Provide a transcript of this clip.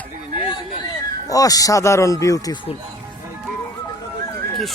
অসাধারণ বিউটিফুল। কি।